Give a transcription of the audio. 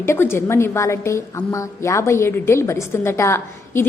బిడ్డకు జన్మనివ్వాలంటే అమ్మ 57 డేలు భరిస్తుందట. ఇది.